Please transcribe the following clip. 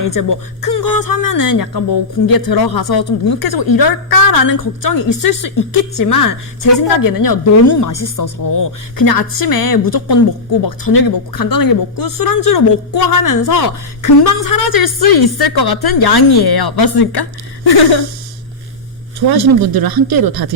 이제 뭐 큰 거 사면은 약간 뭐 공기에 들어가서 좀 눅눅해지고 이럴까라는 걱정이 있을 수 있겠지만 제 생각에는요, 너무 맛있어서 그냥 아침에 무조건 먹고 막 저녁에 먹고 간단하게 먹고 술안주로 먹고 하면서 금방 사라질 수 있을 것 같은 양이에요. 맞습니까? 좋아하시는 분들은 한 개도 다.